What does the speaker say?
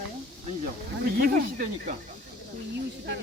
아니죠. 그 이후 시대니까. 그 이후 시대.